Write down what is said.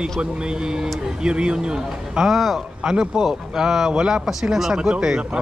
May reunion. Ano po, wala pa silang sagot Wala pa to? eh. Wala pa?